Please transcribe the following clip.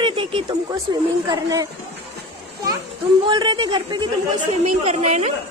रहे थे कि तुमको स्विमिंग करना है। क्या? तुम बोल रहे थे घर पे कि तुमको स्विमिंग करना है ना?